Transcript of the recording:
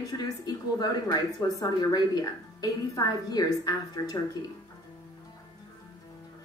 Introduce equal voting rights was Saudi Arabia, 85 years after Turkey.